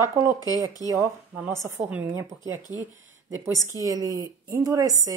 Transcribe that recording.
Já coloquei aqui, ó, na nossa forminha, porque aqui, depois que ele endurecer,